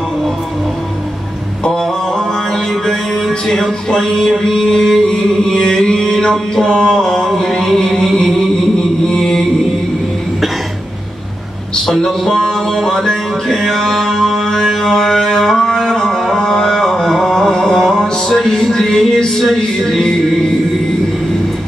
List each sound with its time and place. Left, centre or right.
1.6 s music: centre
9.0 s chant: centre
11.9 s music: centre
16.3 s a sound: centre
18.3 s speech: centre
19.4 s music: centre